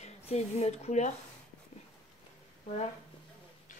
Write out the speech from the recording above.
C'est d'une autre couleur. Voilà.